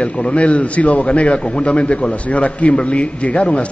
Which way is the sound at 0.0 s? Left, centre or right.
Left.